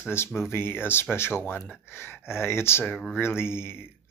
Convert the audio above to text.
This movie a special one. It's a really